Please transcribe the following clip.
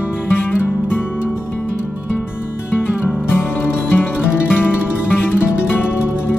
(no speech)